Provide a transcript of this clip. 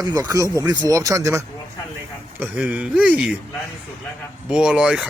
พี่บอกคือของผมนี่ full option ใช่ไหม full option เลยครับ เฮ้ย สุดแล้วนี่สุดแล้วครับ บัวลอย